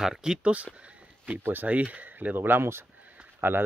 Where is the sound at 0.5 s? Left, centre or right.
Right.